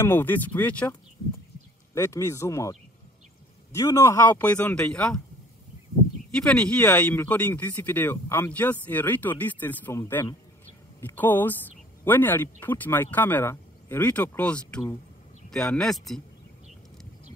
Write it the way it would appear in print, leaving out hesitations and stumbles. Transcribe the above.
Of this creature? Let me zoom out. Do you know how poisoned they are? Even here I'm recording this video, I'm just a little distance from them, because when I put my camera a little close to their nest,